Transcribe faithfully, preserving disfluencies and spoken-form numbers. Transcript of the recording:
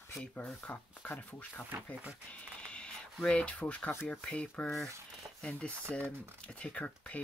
paper, cop, kind of photocopier paper. Red photocopier paper, then this um, thicker paper.